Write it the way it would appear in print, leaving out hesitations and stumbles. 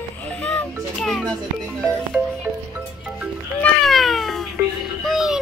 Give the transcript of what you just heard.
Sending na, sending na.